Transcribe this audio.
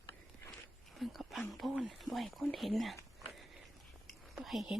เพิ่นก็บังโพนบ่ให้คนเห็นน่ะ บ่ให้เห็น